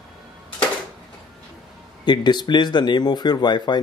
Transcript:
It displays the name of your Wi-Fi